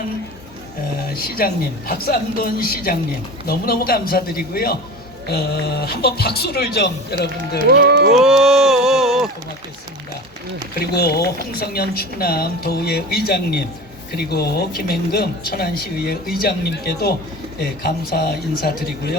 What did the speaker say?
시장님, 박상돈 시장님 너무너무 감사드리고요. 한번 박수를 좀 여러분들 고맙겠습니다. 그리고 홍성현 충남 도의회 의장님, 그리고 김행금 천안시의회 의장님께도 감사 인사드리고요.